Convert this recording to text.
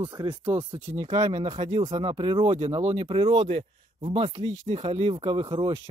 Иисус Христос с учениками находился на природе, на лоне природы, в масличных оливковых рощах.